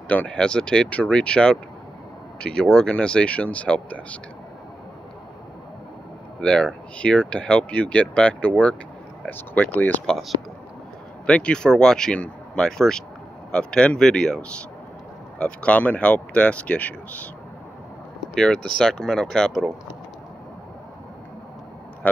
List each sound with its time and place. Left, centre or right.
0.1 s speech: centre
6.4 s speech: centre
10.0 s speech: centre
11.2 s speech: centre
18.3 s speech: centre
22.0 s speech: centre